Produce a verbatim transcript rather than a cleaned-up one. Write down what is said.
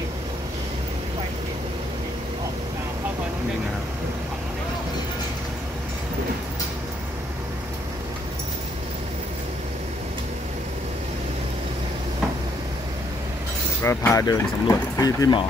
นี่นะครับ ก็พาเดินสำรวจพี่พี่หมอ